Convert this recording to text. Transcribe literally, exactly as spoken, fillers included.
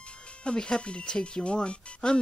I'll be happy to take you on. I'm